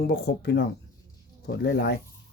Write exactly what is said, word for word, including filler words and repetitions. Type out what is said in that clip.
บ่ครบพี่น้อง โทษหลายๆ